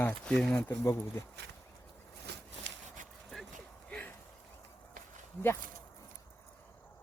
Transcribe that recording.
हा, ते नंतर बघू उद्या. द्या.